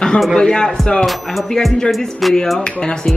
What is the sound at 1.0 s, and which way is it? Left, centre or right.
Music, centre.